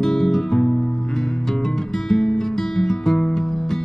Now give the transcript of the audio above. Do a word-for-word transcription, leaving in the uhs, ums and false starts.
Mm.